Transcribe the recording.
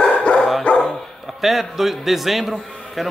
Lá, então, até dezembro, quero.